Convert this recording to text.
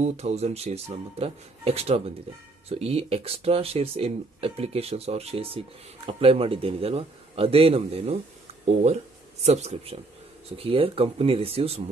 2000 shares ನಮ್ಮ ಹತ್ರ extra ಬಂದಿದೆ. ಸೊ ಈ ಎಕ್ಸ್ಟ್ರಾ ಶೇರ್ಸ್ ಏನು ಅಪ್ಲಿಕೇಶನ್ಸ್ ಆರ್ ಶೇರ್ಸಿಗೆ ಅಪ್ಲೈ ಮಾಡಿದ್ದೇನಿದೆ ಅಲ್ವಾ, ಅದೇ ನಮ್ದೇನು over subscription. So here company receives.